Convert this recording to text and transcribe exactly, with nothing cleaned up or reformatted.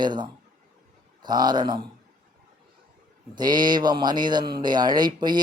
தான். காரணம், தேவ மனிதனுடைய அழைப்பையே.